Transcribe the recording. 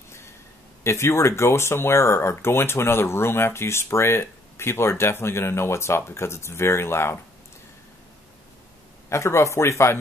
If you were to go somewhere or go into another room after you spray it, people are definitely going to know what's up because it's very loud. After about 45